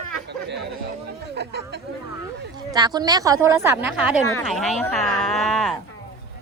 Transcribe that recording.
จากคุณแม่ขอโทรศัพท์นะคะ เดี๋ยวหนูถ่ายให้ค่ะ